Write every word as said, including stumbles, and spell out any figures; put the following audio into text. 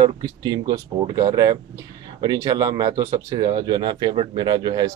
और किस टीम को सपोर्ट कर रहा है। और इंशाल्लाह मैं तो सबसे ज़्यादा जो है ना फेवरेट मेरा जो है।